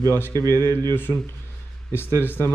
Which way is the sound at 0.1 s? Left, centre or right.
Left.